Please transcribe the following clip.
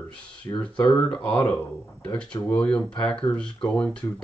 Your third auto. Dexter Williams, Packers going to